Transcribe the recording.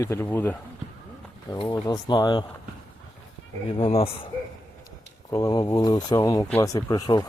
Вчитель буде. Я його знаю. Він у нас, коли ми були у сьомому класі, прийшов.